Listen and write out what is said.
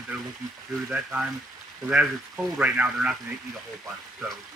They're looking for food at that time. Because as it's cold right now, they're not going to eat a whole bunch. So.